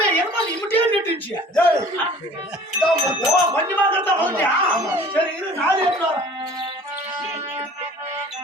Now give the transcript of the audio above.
என்னமா இமிட்டே நீட்டுச்சு. டேய், இதான் முகூர்த்தம். ஓ, கொஞ்சமா இருக்கிறதா வந்துட்டியா? சரி இரு, நாலு எடுத்து வரேன்.